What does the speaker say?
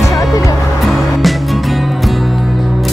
Шаттеле.